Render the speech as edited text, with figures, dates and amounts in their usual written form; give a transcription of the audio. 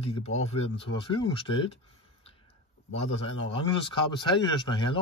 Die gebraucht werden, zur Verfügung stellt. War das ein oranges Kabel, zeige ich euch nachher noch.